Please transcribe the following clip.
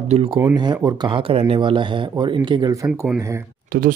अब्दुल कौन है और कहाँ का रहने वाला है और इनके गर्लफ्रेंड कौन है। तो दोस्तों।